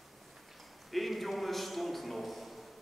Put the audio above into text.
Eén jongen stond nog.